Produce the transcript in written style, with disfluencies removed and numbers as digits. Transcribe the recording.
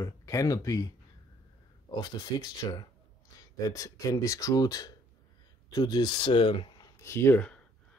Canopy of the fixture that can be screwed to this here.